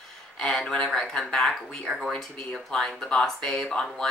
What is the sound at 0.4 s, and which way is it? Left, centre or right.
Speech, centre.